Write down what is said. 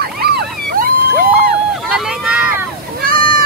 Galing ah!